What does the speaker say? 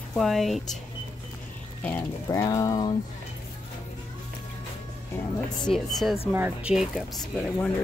White and the brown. And let's see, it says Marc Jacobs, but I wonder